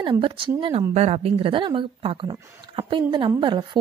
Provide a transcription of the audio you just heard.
Number சின்ன number அப்படிங்கிறத நம்ம பார்க்கணும். அப்போ இந்த நம்பரில்